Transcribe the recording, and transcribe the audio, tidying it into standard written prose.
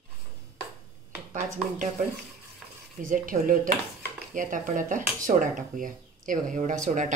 5 मिनटं आपण भिजत ठेवलं होतं, यात आपण आता सोडा टाकूया. हे बघा, एवढा सोडा.